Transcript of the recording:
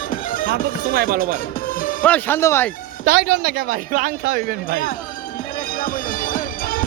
শান্ত তো সময় ভালো পারে। ও শান্ত ভাই, টাইট হন না কে ভাই, বাং খাওয়াইবেন ভাই।